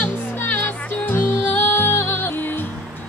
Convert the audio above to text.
Master alone.